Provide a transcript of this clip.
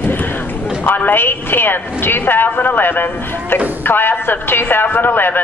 On May 10, 2011, the class of 2011